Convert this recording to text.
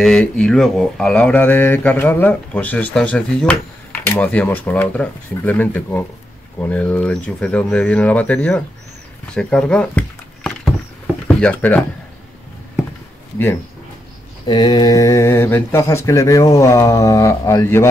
Y luego a la hora de cargarla, pues es tan sencillo como hacíamos con la otra, simplemente con el enchufe de donde viene la batería se carga y a esperar. Bien, ventajas que le veo al llevar.